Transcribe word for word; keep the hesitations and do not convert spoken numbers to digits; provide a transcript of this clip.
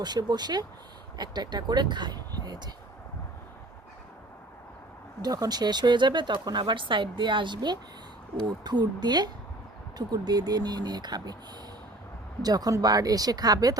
বসে বসে একটা একটা করে খায়। এই যে যখন শেষ হয়ে যাবে তখন আবার সাইড দিয়ে আসবে, ও ঠুট দিয়ে ঠুকুর দিয়ে দিয়ে নিয়ে নিয়ে খাবে। যখন বার্ড এসে খাবে।